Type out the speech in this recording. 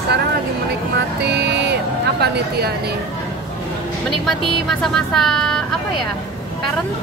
Sekarang lagi menikmati apa nih Tia nih? Menikmati masa-masa apa ya? Parenting.